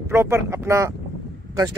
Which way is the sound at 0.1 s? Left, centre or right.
Right.